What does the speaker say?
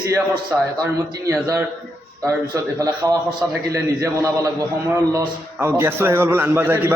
খৰচা এটা ৰুমত 3000, তাৰপিছত এইফালে খোৱা খৰচা থাকিলে নিজে বনাব লাগিব, সময়ৰ লছ। আৰু গেছো হৈ গ'ল বোলে আনবা যায় কিবা।